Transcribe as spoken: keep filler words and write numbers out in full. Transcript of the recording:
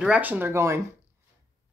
Direction they're going.